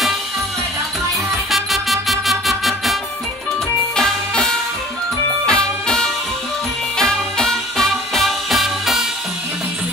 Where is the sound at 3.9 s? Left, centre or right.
Centre.